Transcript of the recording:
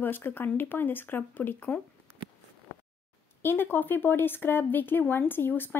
கண்டிப்பாக இந்த ஸ்க்ரப் பிடிக்கும். இந்த coffee body scrub weekly once use.